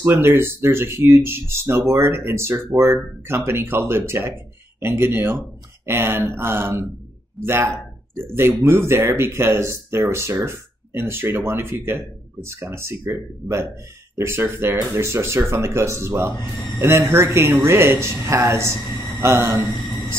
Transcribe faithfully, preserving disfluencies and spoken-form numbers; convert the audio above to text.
Sequim, there's there's a huge snowboard and surfboard company called LibTech and Gnu, and um, that they moved there because there was surf in the Strait of Juan de Fuca. It's kind of secret, but there's surf there. There's surf on the coast as well. And then Hurricane Ridge has um,